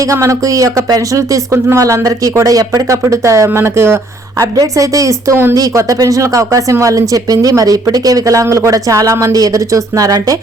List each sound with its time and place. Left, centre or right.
0.0 s speech: right
4.5 s speech: right